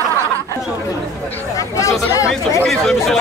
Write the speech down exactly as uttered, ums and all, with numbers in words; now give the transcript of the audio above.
O senhor tá com Cristo, Cristo, lembra o seu.